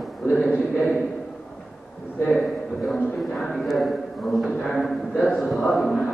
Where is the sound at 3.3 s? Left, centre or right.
Centre.